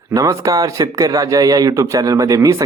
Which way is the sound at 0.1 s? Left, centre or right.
Right.